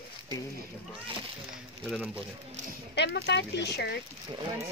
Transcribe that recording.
Ganda ng bonnet. Te, magka t-shirt?